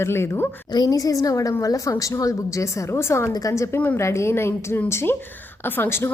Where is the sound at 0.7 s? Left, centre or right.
Left.